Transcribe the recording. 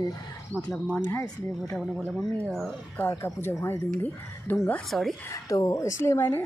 मतलब मन है, इसलिए बेटा ने बोला मम्मी कार का पूजा वहाँ ही दूंगा सॉरी। तो इसलिए मैंने।